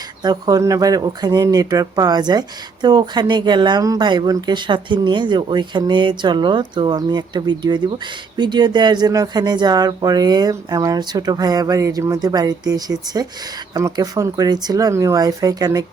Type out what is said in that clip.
তখন আবার ওখানে নেটওয়ার্ক পাওয়া যায়। তো ওখানে গেলাম ভাই বোনকে সাথে নিয়ে যে ওইখানে চলো, তো আমি একটা ভিডিও দিব। ভিডিও দেওয়ার জন্য ওখানে যাওয়ার পরে আমার ছোট ভাই আবার এর মধ্যে বাড়িতে এসেছে, আমাকে ফোন করেছিল। আমি ওয়াইফাই কানেক্ট।